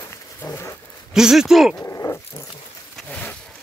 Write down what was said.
Drži to!